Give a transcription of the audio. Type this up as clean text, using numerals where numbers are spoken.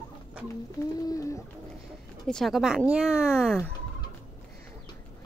Xin chào các bạn nhá.